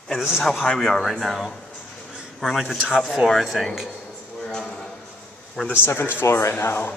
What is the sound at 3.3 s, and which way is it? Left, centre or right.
Speech, centre.